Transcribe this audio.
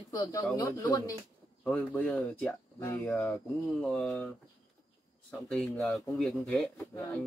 Phường cho nhốt luôn đi. Thôi bây giờ chị ạ, vì cũng sẵn tình là công việc như thế, anh.